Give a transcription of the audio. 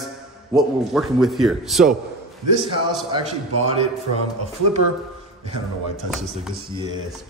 What we're working with here. So this house, I actually bought it from a flipper. I don't know why I touched this like this. Yes.